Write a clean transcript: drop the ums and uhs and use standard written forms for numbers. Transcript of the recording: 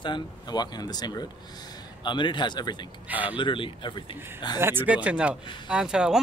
And walking on the same road. And it has everything, literally everything. That's good to know. And one